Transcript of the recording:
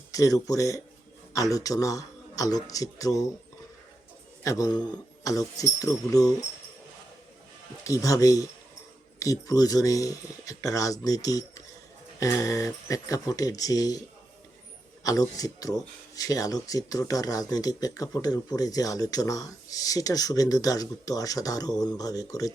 চিত্রের উপরে আলোচনা, আলোকচিত্র এবং আলোকচিত্রগুলো কীভাবে কী প্রয়োজনে একটা রাজনৈতিক প্রেক্ষাপটের যে আলোকচিত্র, সে আলোকচিত্রটার রাজনৈতিক প্রেক্ষাপটের উপরে যে আলোচনা, সেটা শুভেন্দু দাশগুপ্ত অসাধারণভাবে করে।